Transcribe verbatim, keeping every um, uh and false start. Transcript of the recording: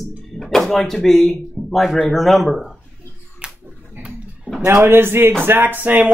Is going to be my greater number. Now it is the exact same